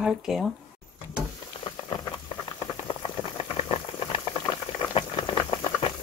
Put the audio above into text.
할게요.